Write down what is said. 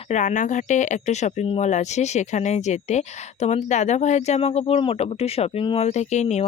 রানাঘাটে একটা shopping mall আছে, সেখানে যেতে। তোমাদের দাদা ভাইয়ের জামা কাপড় মোটামুটি শপিং মল থেকেই নেওয়া।